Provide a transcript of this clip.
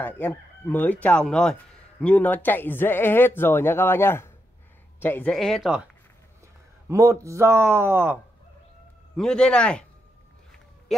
Em mới trồng thôi, như nó chạy rễ hết rồi nha các bác nhá. Chạy rễ hết rồi. Một giò như thế này.